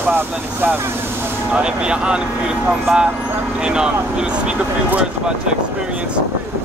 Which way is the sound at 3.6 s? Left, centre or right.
Centre.